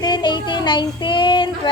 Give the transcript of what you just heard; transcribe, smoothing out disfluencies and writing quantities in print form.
18, 19,